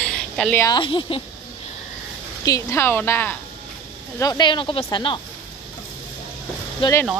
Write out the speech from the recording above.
Cả lia kỹ thầu nè rồi đeo nó có bật sẵn nó rồi đây nó.